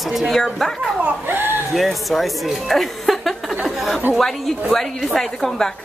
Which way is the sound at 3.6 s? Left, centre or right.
Centre.